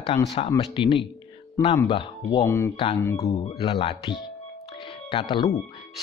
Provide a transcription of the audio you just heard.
Kang sakmestine nambah wong kanggo leladi. Katelu,